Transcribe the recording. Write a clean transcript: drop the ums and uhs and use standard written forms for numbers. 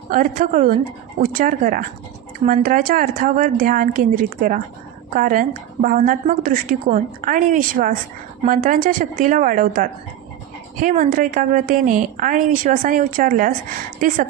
अर्थ कळून उच्चार करा. मंत्राच्या अर्थावर ध्यान केंद्रित करा, कारण भावनात्मक दृष्टिकोन आणि विश्वास मंत्रांच्या शक्तीला वाढवतात. हे मंत्र एकाग्रतेने आणि विश्वासाने उच्चारल्यास ते.